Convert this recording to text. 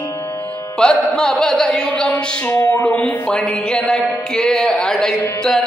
பத்மபதயுகம் சூடும் பணியனக்கே அடைத்தன.